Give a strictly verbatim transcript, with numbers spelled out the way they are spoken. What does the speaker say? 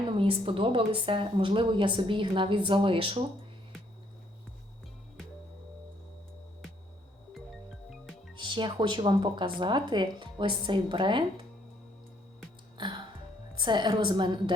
Мені сподобалися, можливо, я собі їх навіть залишу. Ще хочу вам показати ось цей бренд. Це Roseman.